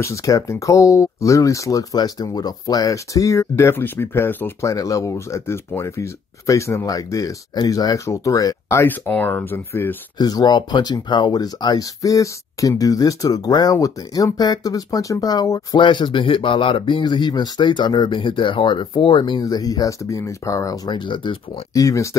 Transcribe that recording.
Versus Captain Cold, literally slug flashed him with a flash tear. Definitely should be past those planet levels at this point if he's facing him like this, and he's an actual threat. Ice arms and fists. His raw punching power with his ice fist can do this to the ground with the impact of his punching power. Flash has been hit by a lot of beings that he even states, I've never been hit that hard before. It means that he has to be in these powerhouse ranges at this point. He even